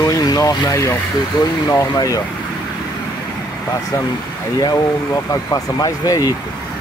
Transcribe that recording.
Enorme aí, ó. Um corredor enorme aí, ó. Passando, aí é o local que passa mais veículos.